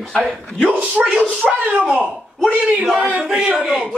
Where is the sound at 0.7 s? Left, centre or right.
Right.